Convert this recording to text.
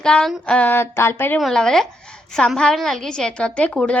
താല്പര്യമുള്ളവർ സംഭാവന നൽകി ക്ഷേത്രത്തെ കൂടുതൽ.